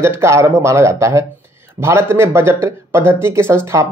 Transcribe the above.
Budget का आरंभ माना जाता है। भारत में बजट पद्धति के संस्थापक।